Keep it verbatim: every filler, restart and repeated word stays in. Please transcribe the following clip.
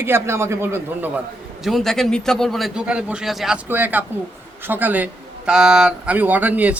কি আপনি আমাকে বলবেন ধন্যবাদ। যেমন দেখেন, মিথ্যা বলবো না, দোকানে বসে আছি, আজকেও এক আপু সকালে তার আমি অর্ডার নিয়েছি।